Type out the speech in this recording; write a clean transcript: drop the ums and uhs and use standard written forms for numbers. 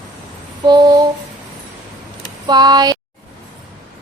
4, 5.